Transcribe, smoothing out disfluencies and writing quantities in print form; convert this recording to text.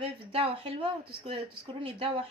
في الدعوة حلوة وتذكروني بدعوة.